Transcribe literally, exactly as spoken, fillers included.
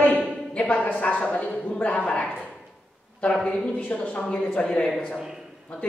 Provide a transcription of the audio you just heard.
नेपालका शासकहरूले गुमराहमा राखे, तर फेरि पनि विश्व त सङ्घीयले चलिरहेको छ। म।